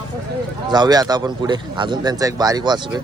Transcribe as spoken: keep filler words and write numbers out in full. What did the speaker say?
जाऊया आता आपण पुढे. अजून त्यांचा एक बारीक वासरू आहे.